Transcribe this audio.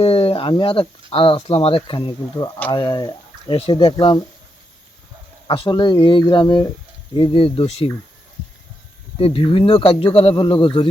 আমি আর আসলাম আরেকখানে, কিন্তু এসে দেখলাম আসলে এই গ্রামের এই যে দোষী তে বিভিন্ন কার্যকলাপের লোক জড়িত।